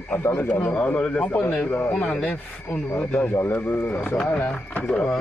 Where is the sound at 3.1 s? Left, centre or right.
Left.